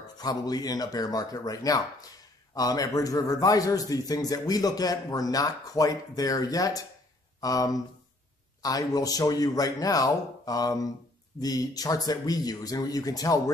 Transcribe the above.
Probably in a bear market right now. At BridgeRiver Advisors, the things that we look at, we're not quite there yet. I will show you right now the charts that we use, and you can tell